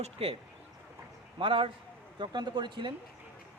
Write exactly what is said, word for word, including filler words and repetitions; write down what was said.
হোস্টকে মারার চক্রান্ত করেছিলেন।